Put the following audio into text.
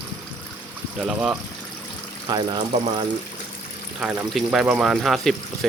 เดี๋ยวเราก็ ถ่ายน้ำทิ้งไปประมาณ 50%